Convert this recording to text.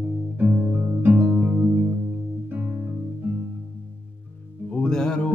Oh, that